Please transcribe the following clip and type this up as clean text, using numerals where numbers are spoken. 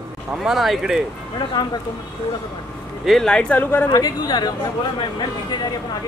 थांबा ना इकडे. मैडम, काम करता हूँ थोड़ा सा. ए, लाईट चालू करा रे. आगे क्यों जा रहे हो? मैं बोला, मैं पीछे जा रही, अपन आगे.